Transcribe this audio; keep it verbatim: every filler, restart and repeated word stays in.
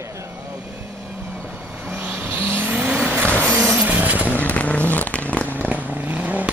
Yeah.